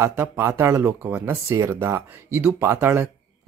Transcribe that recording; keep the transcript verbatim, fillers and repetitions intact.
ಆತ ಪಾತಾಳ ಲೋಕವನ್ನು ಸೇರ್ದ. ಇದು ಪಾತಾಳ.